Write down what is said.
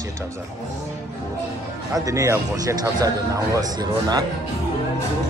གཞས་འཁྲབ་ས། ད་དེ་ནས་ཡང་སྒོར་གཞས་འཁྲབ་ས་དེ་ནང་ལོགས་གཟིགས་རོགས་གནང་།